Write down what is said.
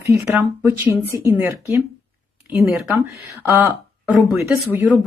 Фільтрам, печінці і ниркам робити свою роботу.